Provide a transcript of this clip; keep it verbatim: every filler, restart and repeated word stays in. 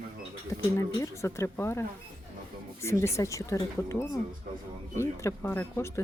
Такий набір за три пари сімдесят чотири котону і три пари коштує.